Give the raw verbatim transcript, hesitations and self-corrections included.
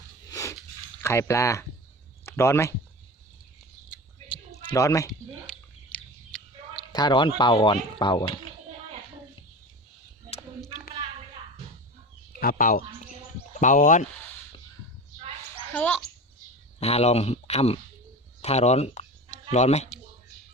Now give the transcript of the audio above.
ไข่ปลา ร้อนไหม ร้อนไหม ถ้าร้อนเป่าก่อน เป่าก่อน เอาเป่า เป่าก่อน อาลองอ้ำถ้าร้อน ร้อนไหม